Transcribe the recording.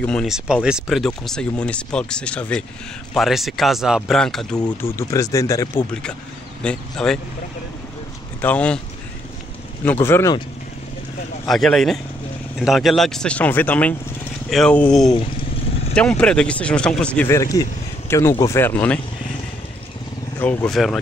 Municipal, esse prédio é o Conselho Municipal que você está a ver, parece Casa Branca do Presidente da República, né? Tá vendo? Então, no governo onde? Aquele aí, né? Então aquele lá que vocês estão a ver também é o... Tem um prédio aqui que vocês não estão conseguindo ver aqui, que é no governo, né? É o governo.